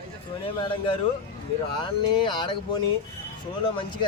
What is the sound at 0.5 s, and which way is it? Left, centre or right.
Speech, centre.